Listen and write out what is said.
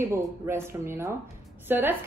Restroom, you know? So that's